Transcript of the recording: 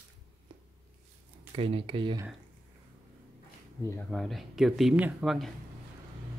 Cây này cây gì là vào đây, kiều tím nhá các bác nhé.